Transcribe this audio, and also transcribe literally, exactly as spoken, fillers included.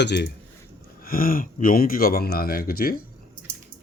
그지? 연기가 막 나네, 그지?